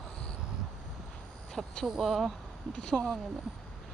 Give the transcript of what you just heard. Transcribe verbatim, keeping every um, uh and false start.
잡초가 무성하게 나.